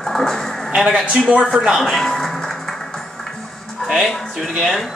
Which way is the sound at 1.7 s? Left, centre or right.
Centre.